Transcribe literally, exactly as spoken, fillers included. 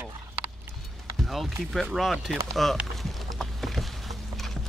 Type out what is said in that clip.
And I'll keep that rod tip up.